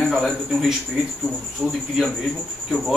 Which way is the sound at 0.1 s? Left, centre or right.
Centre.